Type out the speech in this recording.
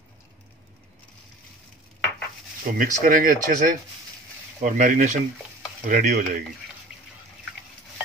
तो मिक्स करेंगे अच्छे से और मैरिनेशन रेडी हो जाएगी।